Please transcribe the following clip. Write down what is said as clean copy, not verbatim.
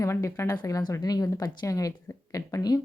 இந்த மாதிரி டிஃப்ரெண்ட்டாக செய்யலாம்னு சொல்லிட்டு இன்றைக்கி வந்து பச்சை வெங்காயத்தை கட் பண்ணி.